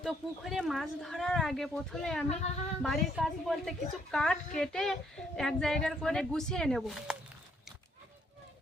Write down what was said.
তো পুকুরে মাছ ধরার আগে প্রথমে আমি বাড়ির কাজ বলতে কিছু কাঠ কেটে এক জায়গার করে গুছিয়ে নেব।